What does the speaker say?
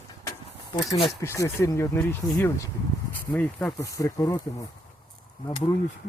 Ось у нас пішли сильні однорічні гілочки. Ми їх також прикоротимо на брунічки.